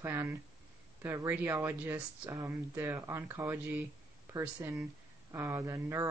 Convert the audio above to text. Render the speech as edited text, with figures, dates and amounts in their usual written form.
Plan, the radiologist, the oncology person, the